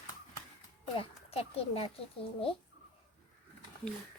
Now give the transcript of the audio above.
ഇതാ ചട്ടി ഉണ്ടാക്കി കഴിഞ്ഞ്.